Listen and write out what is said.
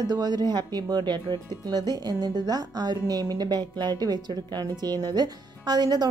ഇതുപോലൊരു happy birthday ആയിട്ട് എടുത്തിട്ടുള്ളത്. എന്നിട്ട് ഇതാ ആ ഒരു നെയിമിന്റെ ബാക്കിലായിട്ട് വെച്ചെടുക്കുകയാണ് ചെയ്യുന്നത്. അതിന്റെ